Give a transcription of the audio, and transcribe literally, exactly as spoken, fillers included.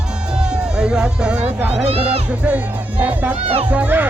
ไม่ยอมปล่อยโอกาสให้คะนองศึกได้ออกบัตรออกสองแล้ว